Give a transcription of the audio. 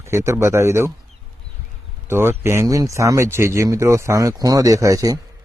ખેતર બતાવી દઉં. તો હવે પેંગ્વિન સામે જ છે, જે મિત્રો સામે ખૂણો દેખાય છે.